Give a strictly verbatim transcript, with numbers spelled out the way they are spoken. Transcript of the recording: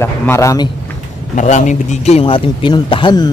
Marami. Marami bodega yung ating pinuntahan.